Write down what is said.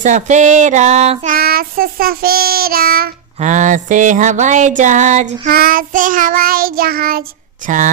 सफेरा। सा से सफेरा। हा से हवाई जहाज। हा से हवाई जहाज। छा।